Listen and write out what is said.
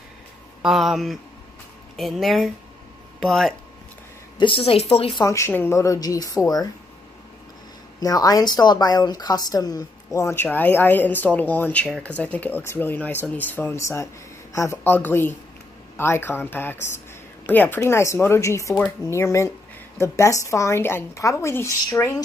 In there. But this is a fully functioning Moto G4. Now, I installed my own custom launcher. I installed a lawn chair because I think it looks really nice on these phones that have ugly icon packs. But yeah, pretty nice. Moto G4, near mint. The best find, and probably the strangest.